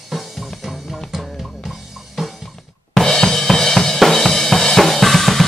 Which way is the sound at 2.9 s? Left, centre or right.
Centre.